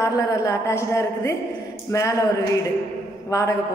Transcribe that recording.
Parlour அதில் அட்டாச்சாக இருக்குது. மேலே ஒரு வீடு வாடகை.